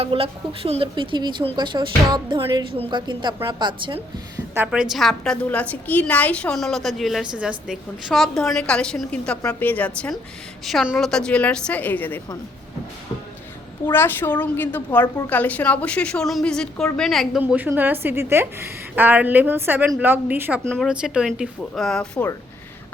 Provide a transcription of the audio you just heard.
গুলা খুব সুন্দর, পৃথিবী ঝুমকা সহ সব ধরনের ঝুমকা কিন্তু আপনারা পাচ্ছেন। তারপরে ঝাপটা দুল আছে, কি নাই স্বর্ণলতা জুয়েলার্সে, জাস্ট দেখুন সব ধরনের কালেকশন কিন্তু আপনারা পেয়ে যাচ্ছেন স্বর্ণলতা জুয়েলার্সে। এই যে দেখুন পুরা শোরুম কিন্তু ভরপুর কালেকশন। অবশ্যই শোরুম ভিজিট করবেন একদম বসুন্ধরা সিটিতে। আর level 7 block D, shop number হচ্ছে 24।